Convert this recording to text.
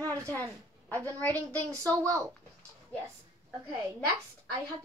Out of 10. I've been rating things so well. Yes. Okay, next I have